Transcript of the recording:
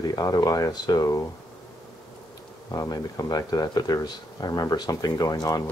The AutoISO, maybe come back to that, but there was, I remember something going on